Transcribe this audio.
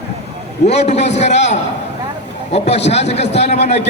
ಓಟ್ಗೋಸ್ಕರ ಒಬ್ಬ ಶಾಸಕ ಸ್ಥಾನವನ್ನು.